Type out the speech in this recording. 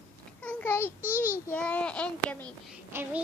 Hi guys, Evie here and Jimmy, and we.